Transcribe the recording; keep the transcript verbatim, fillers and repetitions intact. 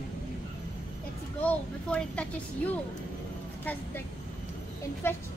Let's go before it touches you. It has the infection.